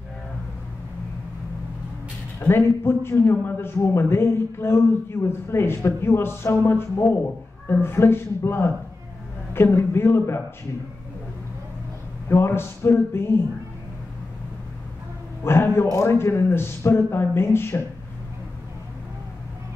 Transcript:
And then He put you in your mother's womb, and there He clothed you with flesh. But you are so much more than flesh and blood can reveal about you. You are a spirit being who have your origin in the spirit dimension.